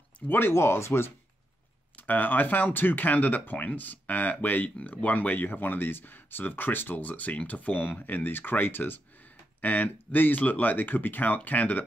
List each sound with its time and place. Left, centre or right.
0.3 s speech: left
2.0 s speech: left